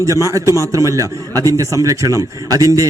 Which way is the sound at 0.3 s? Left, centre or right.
Right.